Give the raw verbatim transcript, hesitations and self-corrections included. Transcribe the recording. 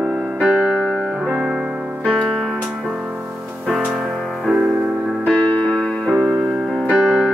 (no speech)